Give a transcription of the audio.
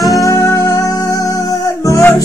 More.